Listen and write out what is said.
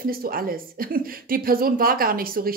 Öffnest du alles. Die Person war gar nicht so richtig.